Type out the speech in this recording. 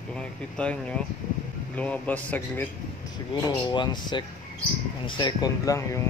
Kung makikita nyo, lumabas saglit, siguro 1 second lang yung